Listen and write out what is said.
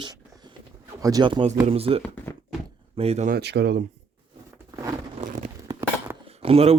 Hacı Yatmazlarımızı meydana çıkaralım. Bunlara